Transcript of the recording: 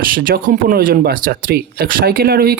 জখম 15 জন বাস যাত্রী। এক সাইকেল আরোহী।